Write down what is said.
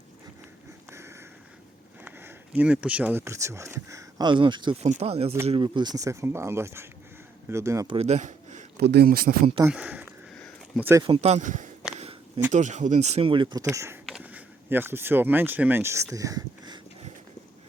І не почали працювати. Але знову ж тут фонтан, я завжди люблю подивитися на цей фонтан. Давайте хай людина пройде, подивимось на фонтан. Бо цей фонтан, він теж один з символів про те, що як тут всього менше і менше стає.